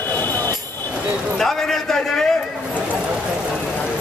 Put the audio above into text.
ನಾವೇನ್ ಹೇಳ್ತಾ ಇದ್ದೀವಿ?